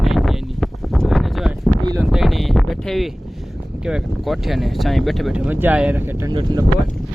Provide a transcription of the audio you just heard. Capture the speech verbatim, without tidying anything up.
એની તો એને જો પીલો ને તઈને બેઠા એવી કહેવાય કે કોઠે ને સાંઈ બેઠે બેઠે મજા આવે રાખે, ઠંડો ઠંડો પવન.